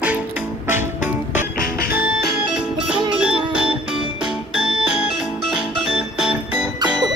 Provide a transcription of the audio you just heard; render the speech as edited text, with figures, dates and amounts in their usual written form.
It's coloring time.